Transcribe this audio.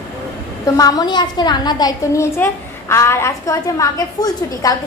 তো মামনি আজকে রান্নার দায়িত্ব নিয়েছে, আর আজকে হচ্ছে মাকে ফুল ছুটি, কালকে।